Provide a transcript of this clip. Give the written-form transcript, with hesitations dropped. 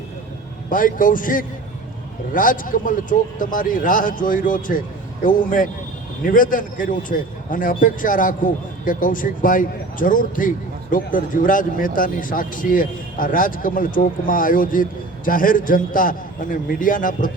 ભાઈ કૌશિક, રાજકમલ ચોક તમારી રાહ જોઈ રહ્યો છે એવું મેં નિવેદન કર્યું છે અને અપેક્ષા રાખું કે કૌશિકભાઈ જરૂરથી ડૉક્ટર જીવરાજ મહેતાની સાક્ષીએ આ રાજકમલ ચોકમાં આયોજિત જાહેર જનતા અને મીડિયાના પ્રતિ.